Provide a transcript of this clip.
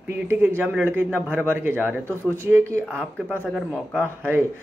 PET के exam में लड़के इतना भर भर के जा रहे हैं, तो सोचिए कि आपके पास अगर मौका है।